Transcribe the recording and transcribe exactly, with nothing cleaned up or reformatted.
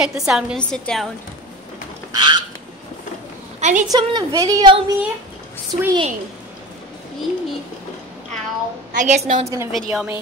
Check this out. I'm gonna sit down. I need someone to video me swinging. Ow. I guess no one's gonna video me.